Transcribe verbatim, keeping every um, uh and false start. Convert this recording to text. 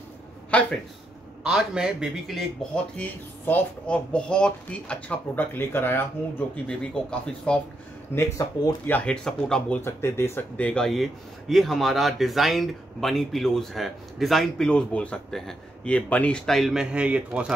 Hi friends, आज मैं baby के लिए एक बहुत ही सॉफ्ट और बहुत ही अच्छा प्रोडक्ट लेकर आया हूं जो कि बेबी को काफ़ी soft neck support या हेड सपोर्ट आप बोल सकते दे सक देगा। ये ये हमारा डिजाइंड बनी पिलोज है, डिजाइन पिलोज बोल सकते हैं। ये बनी स्टाइल में है, ये थोड़ा सा।